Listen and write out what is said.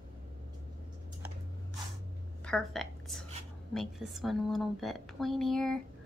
Perfect. Make this one a little bit pointier.